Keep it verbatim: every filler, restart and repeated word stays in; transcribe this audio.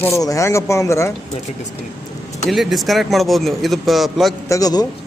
ಮಾಡ್ಬೋದು. ಹ್ಯಾಂಗಪ್ಪ ಅಂದ್ರೆ ಇಲ್ಲಿ ಡಿಸ್ಕನೆಕ್ಟ್ ಮಾಡ್ಬೋದು ನೀವು. ಇದು ಪ್ಲಗ್ ತೆಗೆದು.